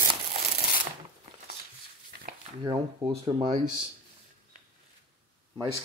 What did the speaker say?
Já é um pôster mais